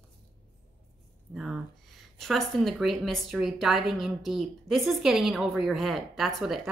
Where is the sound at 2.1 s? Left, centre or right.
Centre.